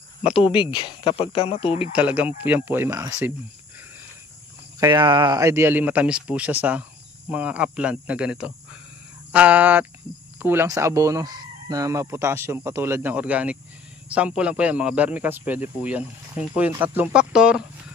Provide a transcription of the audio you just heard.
Matubig. Kapag ka matubig, talagang yan po ay maasim. Kaya ideally matamis po siya sa mga upland na ganito. At kulang sa abono na mapotassium katulad ng organic. Sample lang po yan, mga vermicast pwede po yan. Yun po yung tatlong factor.